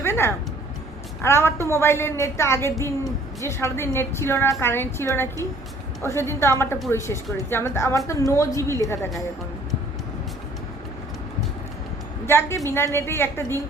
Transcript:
না। আর আমার তো মোবাইলের নেটটা আগের দিন যে সারাদিন নেট ছিল না, কারেন্ট ছিল নাকি, ও সেদিন তো আমারটা পুরোই শেষ করেছি। আমার তো নো জিবি লেখা দেখায় এখন। যাকে বিনা নেটেই একটা দিন।